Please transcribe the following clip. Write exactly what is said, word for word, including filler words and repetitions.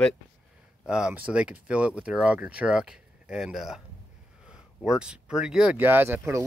It, um, so they could fill it with their auger truck, and uh, works pretty good, guys. I put a